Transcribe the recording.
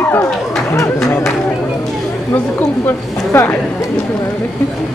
No sé con cuál.